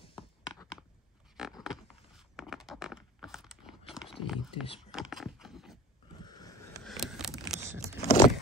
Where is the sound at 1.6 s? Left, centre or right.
Centre.